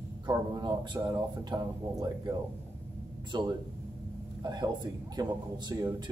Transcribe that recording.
Carbon monoxide oftentimes won't let go, so that a healthy chemical CO2